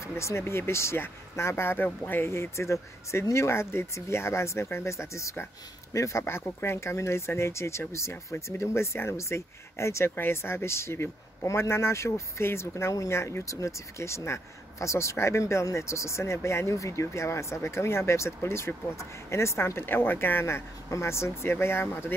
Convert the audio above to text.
No sɛnea ɛbɛyɛ bɛhyia na aba abɛboa yɛ ti no sɛ new update bi aba nso ne kwan bɛstart sukuu a memfa baako koraa nka me no ɛsiane agye abusuafoɔ. Nti mede mo bɛsi ano sɛ ɛnkyɛ koraa yɛsan bɛhyia bi mu. Bɔ mmɔden na ahwɛ wɔ Facebook na wonya YouTube notification a, fa subscribing bell no ɛto so sɛnea ɛbɛyɛ a new video bi aba nsa bɛka. Wonya website, police report ɛne stamping ɛwɔ Ghana mama so, nti ɛbɛyɛ ama do.